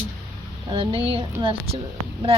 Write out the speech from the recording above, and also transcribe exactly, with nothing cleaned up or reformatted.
അതുകൊണ്ട് ഈ നിറച്ച്.